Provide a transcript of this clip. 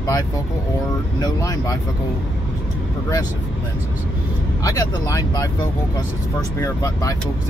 Bifocal or no line bifocal progressive lenses. I got the line bifocal because it's the first pair of bifocals.